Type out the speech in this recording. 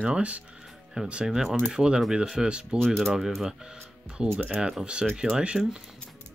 Nice. Haven't seen that one before. That'll be the first blue that I've ever pulled out of circulation.